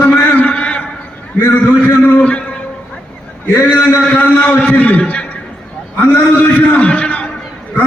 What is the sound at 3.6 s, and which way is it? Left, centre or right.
Speech, left.